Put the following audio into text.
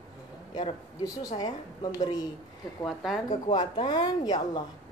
Ya Rabb, justru saya memberi kekuatan, ya Allah.